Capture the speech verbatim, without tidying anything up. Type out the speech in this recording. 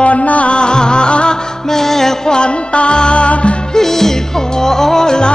หน้า แม่ขวัญตาพี่ขอลา